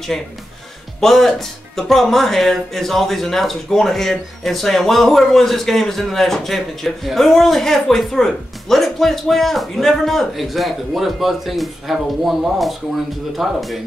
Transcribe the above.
Champion. But the problem I have is all these announcers going ahead and saying, well, whoever wins this game is in the national championship. Yeah. I mean, we're only halfway through. Let it play its way out. You never know. Exactly. What if both teams have a one loss going into the title game?